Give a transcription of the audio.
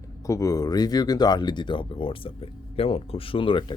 খুব রিভিউ কিন্তু আর্লি দিতে হবে হোয়াটসঅ্যাপে, কেমন? খুব সুন্দর একটা।